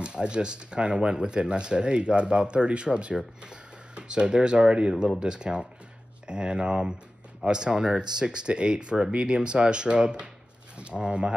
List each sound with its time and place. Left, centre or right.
0.0 s speech: right